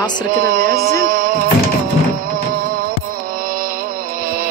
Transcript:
العصر كده بيأذن.